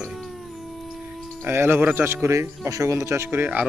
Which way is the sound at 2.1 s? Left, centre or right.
Right.